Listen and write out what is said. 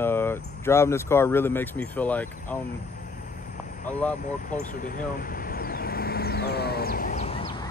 Driving this car really makes me feel like I'm a lot more closer to him.